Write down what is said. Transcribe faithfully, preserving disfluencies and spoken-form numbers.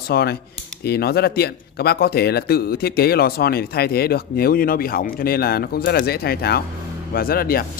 Xo này thì nó rất là tiện, các bác có thể là tự thiết kế cái lò xo này để thay thế được nếu như nó bị hỏng, cho nên là nó cũng rất là dễ thay tháo và rất là đẹp.